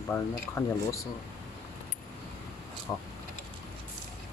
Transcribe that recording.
把人家看见螺丝。好。